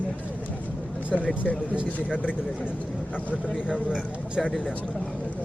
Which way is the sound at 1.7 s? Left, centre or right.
Right.